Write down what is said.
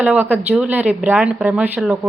ఒక jewellery brand ప్రమోషన్లో.